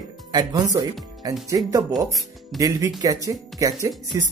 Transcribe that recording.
Advanced Wipe and check the box Dalvik cache, cache.